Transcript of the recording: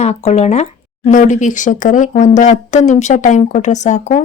ಹಾಕೊಳ್ಳೋಣ. ನೋಡಿ ವೀಕ್ಷಕರೇ, ಒಂದು 10 ನಿಮಿಷ ಟೈಮ್ ಕೊಟ್ಟರೆ ಸಾಕು.